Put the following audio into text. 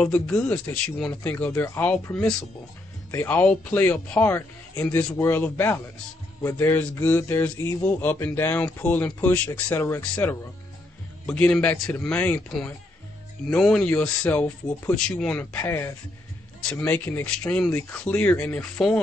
Of the goods that you want to think of, they're all permissible. They all play a part in this world of balance. Where there's good, there's evil, up and down, pull and push, etc., etc. But getting back to the main point, knowing yourself will put you on a path to making extremely clear and informed